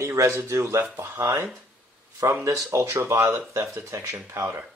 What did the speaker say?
Any residue left behind from this ultraviolet theft detection powder.